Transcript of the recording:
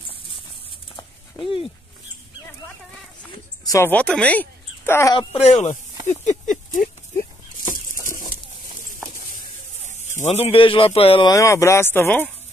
Ih. Minha avó também é assim. Sua avó também? Tá, preula. Manda um beijo lá pra ela lá e um abraço, tá bom?